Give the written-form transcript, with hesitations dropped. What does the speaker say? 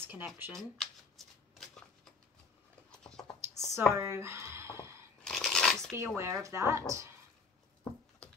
Connection. So just be aware of that.